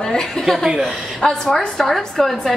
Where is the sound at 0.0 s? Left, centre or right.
Centre.